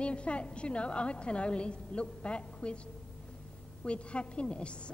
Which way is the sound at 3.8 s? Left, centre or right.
Left.